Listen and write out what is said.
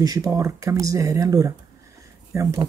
Porca miseria. Allora, vediamo un po'.